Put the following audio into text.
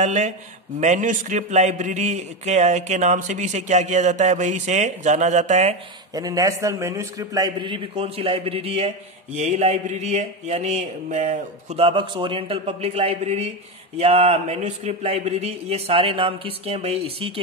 Manuscript library के नाम से भी इसे क्या किया जाता है भाई, इसे जाना जाता है। यानी national manuscript library भी कौन सी लाइब्रेरी है, यही लाइब्रेरी है। यानी खुदाबख्श oriental public library या मैन्यूस्क्रिप्ट लाइब्रेरी, ये सारे नाम किसके हैं भाई, इसी के।